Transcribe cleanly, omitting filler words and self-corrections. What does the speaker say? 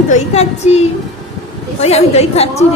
দই খাচ্ছি, ওই আমি দই খাচ্ছি।